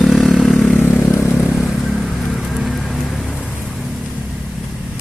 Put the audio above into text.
(no speech)